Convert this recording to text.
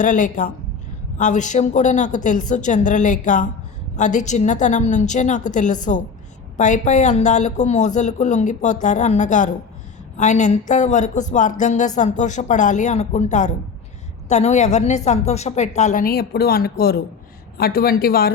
చంద్రలేఖ. ఆ విషయం కూడా నాకు తెలుసు చంద్రలేఖ. అది చిన్నతనం నుంచే నాకు తెలుసు. పై పై అందాలకు మోజులకు లొంగిపోతారు అన్నగారు. ఆయన ఎంత వరకు స్వార్థంగా సంతోషపడాలి అనుకుంటారు. తను ఎవరిని సంతోషపెట్టాలని ఎప్పుడూ అనుకోరు. అటువంటి వారు.